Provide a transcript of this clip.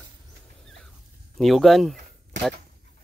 Niyugan. At